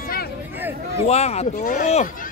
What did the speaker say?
Buang atuh.